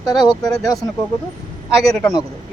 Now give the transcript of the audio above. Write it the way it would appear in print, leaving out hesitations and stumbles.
ಹೋಗ್ತಾರೆ, ದೇವಸ್ಥಾನಕ್ಕೆ ಹೋಗೋದು, ಹಾಗೆ ರಿಟರ್ನ್ ಹೋಗೋದು.